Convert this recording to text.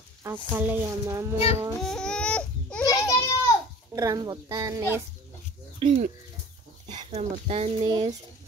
Acá le llamamos rambotanes. Rambotanes.